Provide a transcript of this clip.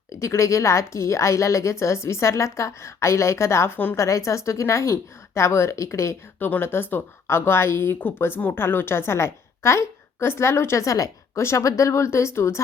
तिकडे गेलात की आईला लगेचच विसरलात का? आईला एखादा फोन करायचा असतो की नाही? त्यावर इकडे तो म्हणत असतो, अगं आई, खूपच मोठा लोचा झालाय. काय? कसला लोचा झालाय? कशाबद्दल बोलतोयस तू?